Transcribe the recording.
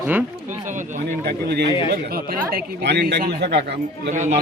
हं? पाणी टाकी पाणी टाकी सका लगेच.